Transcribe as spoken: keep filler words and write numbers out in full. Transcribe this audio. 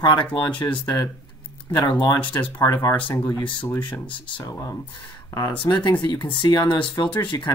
Product launches that that are launched as part of our single-use solutions. So um, uh, some of the things that you can see on those filters, you kind